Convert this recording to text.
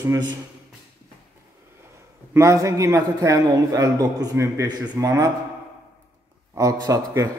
Mənzilin qiyməti təyin olunub 59.500 manat. Alqı-satqı.